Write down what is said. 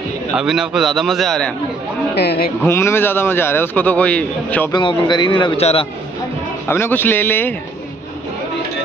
अभिनव को ज़्यादा मज़े आ रहे हैं, घूमने में ज़्यादा मज़ा आ रहा है उसको, तो कोई शॉपिंग वॉपिंग कर ही नहीं रहा बेचारा। अभिनव कुछ ले ले।